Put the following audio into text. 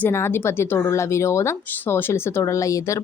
ജനാധിപത്യത്തോടുള്ള വിരോധം, സോഷ്യലിസത്തോടുള്ള എതിർപ്പ്.